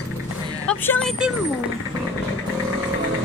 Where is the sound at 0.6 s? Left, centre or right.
Centre.